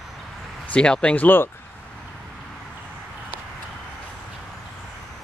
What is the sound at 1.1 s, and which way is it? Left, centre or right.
Speech, left.